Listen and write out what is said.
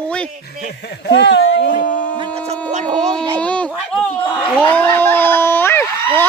ย มันก็สมควรโอ้ยได้ โอ้ย โอ้